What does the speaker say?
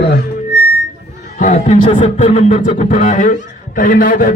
हा 370 नंबरचं कुपन आहे. काही नाव काय?